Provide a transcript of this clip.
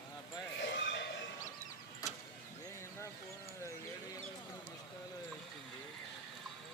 అబ్బాయి ఏ ఇందాక phone 7:23 miss call వచ్చింది.